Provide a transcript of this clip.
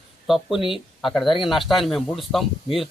తప్పుని అక్కడ జరిగిన నష్టాన్ని మేము పూడుస్తాం. మీరు.